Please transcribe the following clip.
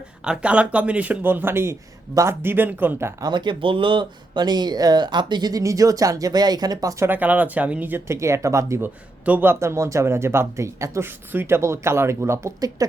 আর colour combination বোন, মানে বাদ দিবেন কোনটা? আমাকে বললো, মানে আপনি যদি নিজেও চান যে ভাইয়া এখানে 5-6টা কালার আছে, আমি নিজের থেকে একটা বাদ দিব, তবু আপনার মন চাবে না যে বাদ দেই। এত সুইটেবল কালার এগুলো, প্রত্যেকটা।